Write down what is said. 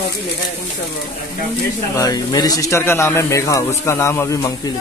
भाई मेरी सिस्टर का नाम है मेघा, उसका नाम अभी मंगपी।